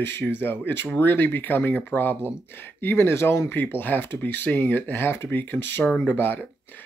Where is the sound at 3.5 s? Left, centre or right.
Left.